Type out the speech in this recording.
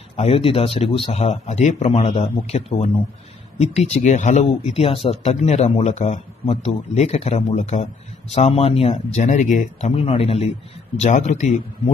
ಅಯೋಧ್ಯದಾಸರಿಗೂ ಸಹ ಅದೇ ಪ್ರಮಾಣದ ಮುಖ್ಯತ್ವವನ್ನು ಇತ್ತೀಚೆಗೆ ಹಲವು ಇತಿಹಾಸ ತಜ್ಞರ ಮೂಲಕ ಮತ್ತು ಲೇಖಕರ ಮೂಲಕ ಸಾಮಾನ್ಯ ಜನರಿಗೆ ತಮಿಳುನಾಡಿನಲ್ಲಿ ಜಾಗೃತಿ.